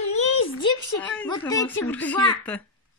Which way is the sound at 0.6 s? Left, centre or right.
Centre.